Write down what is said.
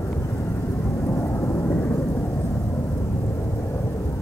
(no speech)